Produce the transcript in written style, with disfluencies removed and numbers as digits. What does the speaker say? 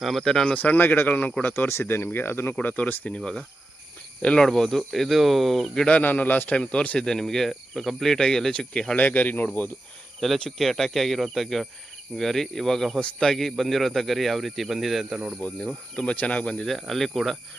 ಮತ್ತು ನಾನು ಸಣ್ಣ ಗಿಡಗಳನ್ನು ಕೂಡ ತೋರಿಸಿದ್ದೆ ನಿಮಗೆ, ಅದನ್ನು ಕೂಡ ತೋರಿಸ್ತೀನಿ ಇವಾಗ. ಎಲ್ಲಿ ನೋಡ್ಬೋದು, ಇದು ಗಿಡ ನಾನು ಲಾಸ್ಟ್ ಟೈಮ್ ತೋರಿಸಿದ್ದೆ ನಿಮಗೆ. ಕಂಪ್ಲೀಟಾಗಿ ಎಲೆ ಚುಕ್ಕಿ, ಹಳೆ ಗರಿ ನೋಡ್ಬೋದು. ಎಲೆ ಚುಕ್ಕಿ ಅಟ್ಯಾಕ್ ಆಗಿರುವಂಥ ಗರಿ ಇವಾಗ ಹೊಸದಾಗಿ ಬಂದಿರುವಂಥ ಗರಿ ಯಾವ ರೀತಿ ಬಂದಿದೆ ಅಂತ ನೋಡ್ಬೋದು ನೀವು. ತುಂಬ ಚೆನ್ನಾಗಿ ಬಂದಿದೆ. ಅಲ್ಲಿ ಕೂಡ.